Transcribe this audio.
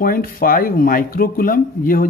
5 microcoulomb, ये हो।